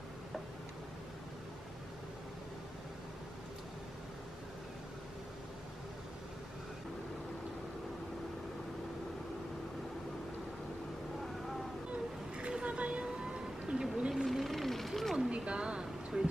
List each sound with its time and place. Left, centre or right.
11.9 s music: right
14.1 s vehicle: centre
14.5 s vehicle: centre
15.1 s a sound: right
16.1 s music: right